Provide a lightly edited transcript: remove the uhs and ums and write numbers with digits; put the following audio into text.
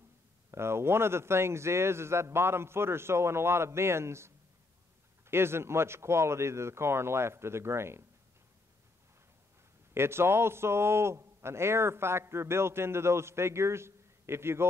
One of the things is that bottom foot or so in a lot of bins isn't much quality to the corn left or the grain. It's also an error factor built into those figures. If you go